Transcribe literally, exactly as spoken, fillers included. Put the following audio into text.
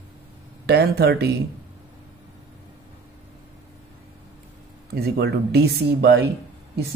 Tan thirty is equal to D C by E C.